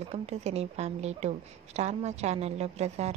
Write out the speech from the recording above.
Welcome to cine family 2. Star Maa ఛానల్లో ప్రసారం.